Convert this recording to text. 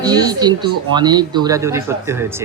কিন্তু অনেক দৌড়াদৌড়ি করতে হয়েছে।